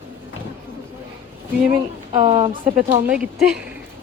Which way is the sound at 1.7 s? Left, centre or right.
Right.